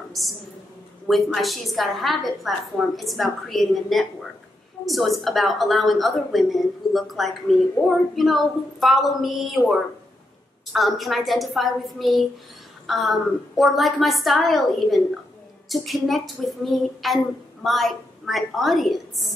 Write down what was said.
With my She's Gotta Have It platform, it's about creating a network. So it's about allowing other women who look like me or, you know, who follow me or can identify with me or like my style even, to connect with me and my audience.